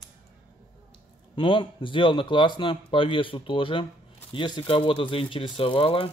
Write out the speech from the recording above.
Но сделано классно, по весу тоже. Если кого-то заинтересовало,